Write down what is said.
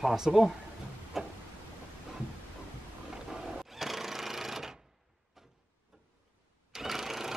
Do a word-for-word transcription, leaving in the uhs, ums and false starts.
Possible.